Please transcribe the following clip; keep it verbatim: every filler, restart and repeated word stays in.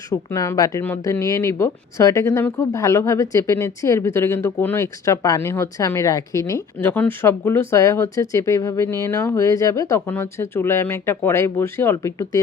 শুকনা বাটির মধ্যে নিয়ে নিব। সয়াটা কিন্তু আমি খুব ভালোভাবে চেপে নিচ্ছি, এর ভিতরে কিন্তু কোনো এক্সট্রা পানি হচ্ছে আমি রাখিনি। যখন সবগুলো সয়া হচ্ছে চেপে এভাবে নিয়ে নেওয়া হয়ে যাবে, তখন হচ্ছে চুলায় আমি একটা কড়াই বসিয়ে অল্প একটু তেল।